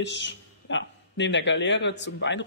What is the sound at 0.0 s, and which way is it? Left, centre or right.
A man's voice, left.